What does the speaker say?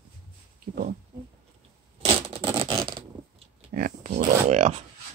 Keep pulling. Yeah, pull it all the way off.